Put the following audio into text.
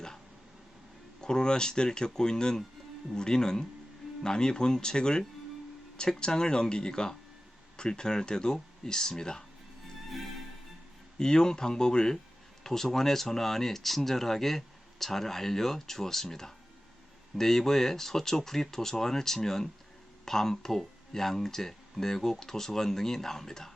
코로나 시대를 겪고 있는 우리는 남이 본 책을 책장을 넘기기가 불편할 때도 있습니다. 이용 방법을 도서관에 전화하니 친절하게 잘 알려주었습니다. 네이버에 서초구립도서관을 치면 반포, 양재, 내곡 도서관 등이 나옵니다.